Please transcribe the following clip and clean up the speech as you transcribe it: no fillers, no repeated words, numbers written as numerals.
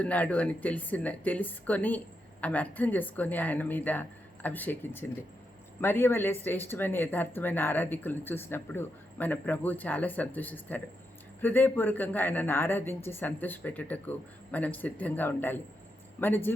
అని తెలుసుకొని ఆమె అర్థం చేసుకొని ఆయన మీద అభిషేకించింది. మరియ వలె శ్రేష్టమైన యథార్థమైన ఆరాధికులను చూసినప్పుడు మన ప్రభువు చాలా సంతోషిస్తాడు. హృదయపూర్వకంగా ఆయనను ఆరాధించి సంతోషపెట్టుటకు మనం సిద్ధంగా ఉండాలి. మన